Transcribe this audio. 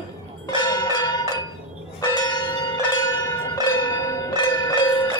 (no speech)